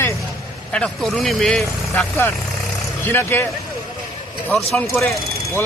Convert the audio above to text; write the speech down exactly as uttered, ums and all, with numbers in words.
একটা তরুণী মেয়ে ডাক্তার, যিনাকে ধর্ষণ করে।